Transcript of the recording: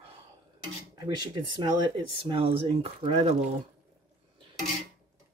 I wish you could smell it. It smells incredible.